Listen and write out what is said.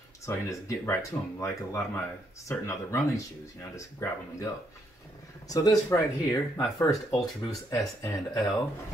So I can just get right to them, like a lot of my certain other running shoes, you know, just grab them and go. So this right here, my first Ultraboost S and L.